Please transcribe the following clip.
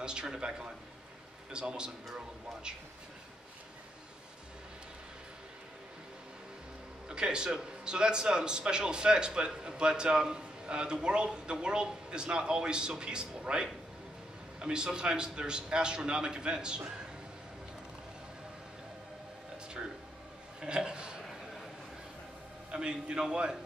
Let's turn it back on. It's almost unbearable to watch. Okay, so that's special effects, but the world is not always so peaceful, right? I mean, sometimes there's astronomic events. That's true. I mean, you know what?